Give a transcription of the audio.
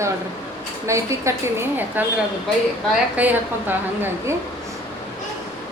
ನೋಡ್ರಿ, ನೈಟಿ ಕಟ್ಟೀನಿ, ಯಾಕಂದ್ರೆ ಅದು ಬಾಯಾಗ ಕೈ ಹಾಕ್ಕೊಂತಾಳ, ಹಾಗಾಗಿ.